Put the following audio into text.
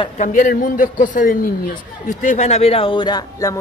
Cambiar el mundo es cosa de niños. Y ustedes van a ver ahora la